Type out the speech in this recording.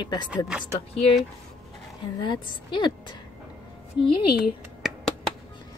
I tested stuff here, and that's it. Yay!